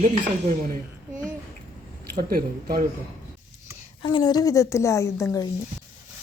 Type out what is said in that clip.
പീസായി പോയി മോനെ. കട്ട് ചെയ്തോ, താഴെ ഇട്ടോ. അങ്ങനെ ഒരു വിധത്തിൽ ആ യുദ്ധം കഴിഞ്ഞു.